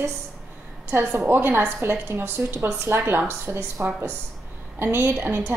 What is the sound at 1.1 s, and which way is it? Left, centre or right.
A woman's voice, right.